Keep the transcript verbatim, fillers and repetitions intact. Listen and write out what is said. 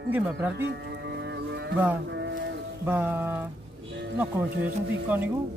Nggih, Mbah, berarti Mbah Mbah Naga Jaya Sentika niku.